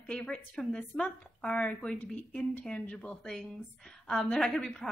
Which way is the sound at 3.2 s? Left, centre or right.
Centre.